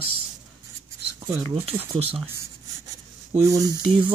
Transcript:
Square root of cosine. We will divide.